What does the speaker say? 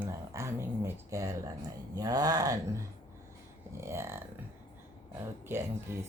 Ng aming Michaela ngayon. Ayan. Okay, ang.